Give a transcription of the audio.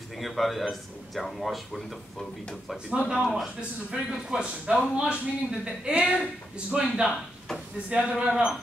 Thinking about it as downwash, wouldn't the flow be deflected? It's not downwash. This is a very good question. Downwash meaning that the air is going down. It's the other way around.